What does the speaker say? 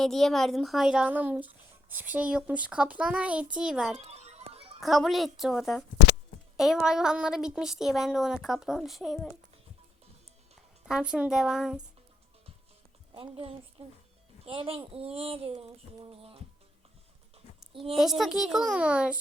Hediye verdim. Hayranımmış. Hiçbir şey yokmuş. Kaplana hediye verdim. Kabul etti o da. Ev hayvanları bitmiş diye ben de ona kaplan şey verdim. Tamam, şimdi devam et. Ben dönüştüm. Ya ben iğneye dönüşüyorum ya. İğneye 5 dakika dönüşüyorum. olmuş.